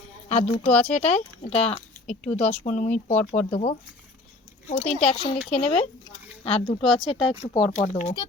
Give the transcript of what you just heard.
আর দুটো আছে এটায়, এটা একটু 10-15 মিনিট পর পর দেবো। ও তিনটে একসঙ্গে খেয়ে নেবে, আর দুটো আছে এটা একটু পর পর দেবো।